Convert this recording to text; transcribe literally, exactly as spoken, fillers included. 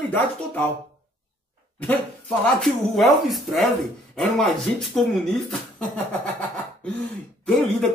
Total. Falar que o Elvis Presley era um agente comunista. Quem lida